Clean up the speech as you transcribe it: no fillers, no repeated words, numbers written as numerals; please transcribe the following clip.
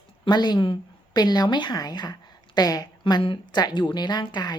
มะเร็งเป็นแล้วไม่หายค่ะ แต่มันจะอยู่ในร่างกาย